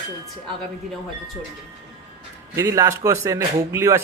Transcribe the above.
চলছে, আগামী দিনেও হয়তো চলবে। দিদি, লাস্ট কোশ্চেন, হুগলিবাসী।